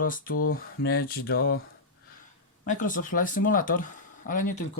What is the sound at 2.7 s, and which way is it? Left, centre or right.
Speech, left.